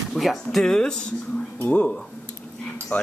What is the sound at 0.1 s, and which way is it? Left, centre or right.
Speech, centre.